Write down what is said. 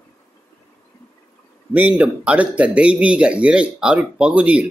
மீண்டும் அடுத்த தெய்வீக இறை அருட்பகுதியில்.